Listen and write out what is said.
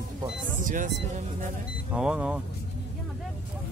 Siz chiqarasizmi? Ava, ava.